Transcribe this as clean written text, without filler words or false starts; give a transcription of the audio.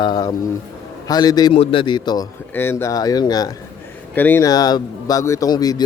Holiday mood na dito. And ayun nga, kanina bago itong video.